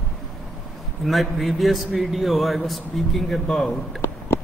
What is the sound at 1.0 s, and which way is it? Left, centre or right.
Speech, centre.